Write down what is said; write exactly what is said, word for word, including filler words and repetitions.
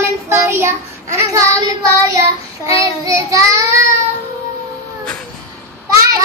For ya, I'm coming for ya. And it's all. Bye.